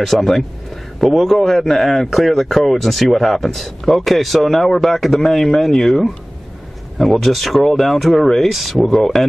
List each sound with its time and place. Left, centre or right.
0.0 s a man's voice: centre